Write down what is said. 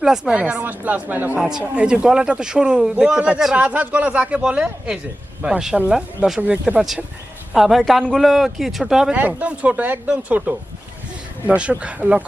Plus minus. 11 মাস plus minus. আচ্ছা, এই যে গলাটা তো সরু দেখতে গলা যে পাচ্ছি। রাজহাঁস গলা যাকে বলে, এই যে ভাই। মাশাআল্লাহ, দর্শক দেখতে পাচ্ছেন। ভাই, কানগুলো কি ছোট হবে তো? একদম ছোট, একদম ছোট। দর্শক লক্ষ্য।